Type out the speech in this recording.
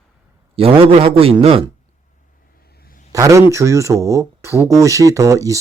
영업을 하고 있는 다른 주유소 두 곳이 더.